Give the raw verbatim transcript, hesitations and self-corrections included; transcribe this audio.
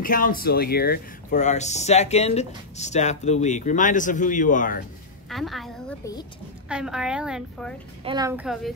Council here for our second Staff of the Week. Remind us of who you are. I'm Isla Labate. I'm Aria Lanford. And I'm Kobe.